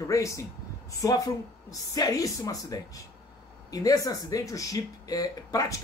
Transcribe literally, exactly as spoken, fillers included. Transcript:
Racing sofre um seríssimo acidente. E nesse acidente o Chip é praticamente